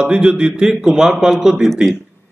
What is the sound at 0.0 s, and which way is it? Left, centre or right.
A man's voice, centre.